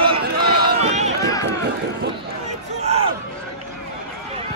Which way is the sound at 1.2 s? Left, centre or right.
Centre.